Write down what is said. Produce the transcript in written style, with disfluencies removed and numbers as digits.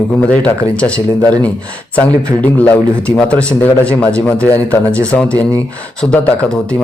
निवडणुकीमध्ये ठाकरेंच्या शिलेदारांनी चांगली फिल्डिंग लावली होती. मात्र शिंदे गटाचे माजी मंत्री आणि तानाजी सावंत यांनी सुद्धा ताकद होती.